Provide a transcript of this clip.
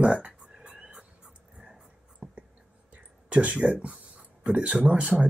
Black just yet, but it's a nice idea.